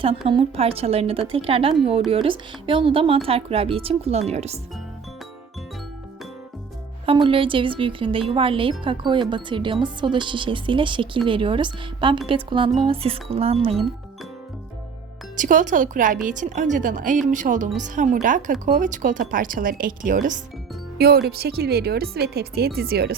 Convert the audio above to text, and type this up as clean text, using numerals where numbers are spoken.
Hamur parçalarını da tekrardan yoğuruyoruz ve onu da mantar kurabiye için kullanıyoruz. Hamurları ceviz büyüklüğünde yuvarlayıp kakaoya batırdığımız soda şişesiyle şekil veriyoruz. Ben pipet kullandım ama siz kullanmayın. Çikolatalı kurabiye için önceden ayırmış olduğumuz hamura kakao ve çikolata parçaları ekliyoruz. Yoğurup şekil veriyoruz ve tepsiye diziyoruz.